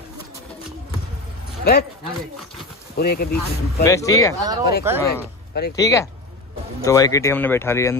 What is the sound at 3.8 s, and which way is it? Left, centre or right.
Speech, centre.